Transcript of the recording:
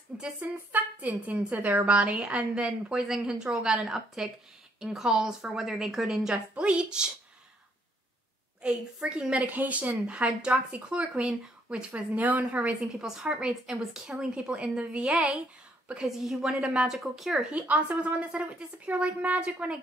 Disinfectant into their body, and then poison control got an uptick in calls for whether they could ingest bleach, a freaking medication, hydroxychloroquine, which was known for raising people's heart rates and was killing people in the VA because he wanted a magical cure. He also was the one that said it would disappear like magic when it